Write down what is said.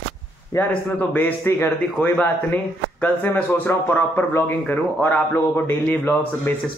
यार इसने तो बेइज्जती कर दी, कोई बात नहीं। कल से मैं सोच रहा हूँ प्रॉपर व्लॉगिंग करूँ और आप लोगों को daily vlogs basis.